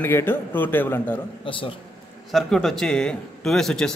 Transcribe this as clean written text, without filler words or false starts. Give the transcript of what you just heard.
Gate truth table అంటారు. Yes sir. Circuit వచ్చి 2 వే switches.